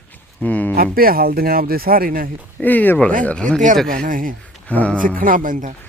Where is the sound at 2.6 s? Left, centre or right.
Left.